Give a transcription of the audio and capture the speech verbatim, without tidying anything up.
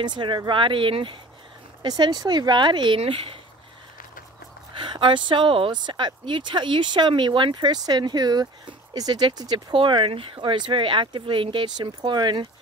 That are rotting, essentially rotting our souls. Uh, you tell, you show me one person who is addicted to porn or is very actively engaged in porn.